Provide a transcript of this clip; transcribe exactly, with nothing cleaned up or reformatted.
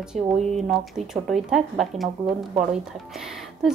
ওই নখ তুই ছোটোই থাক, বাকি নখগুলো বড়ই থাক। তো।